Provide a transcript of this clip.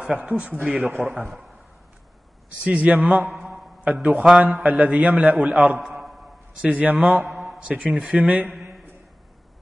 Faire tous oublier le Coran. Sixièmement, الدخان الذي يملأ الأرض. Sixièmement, c'est une fumée.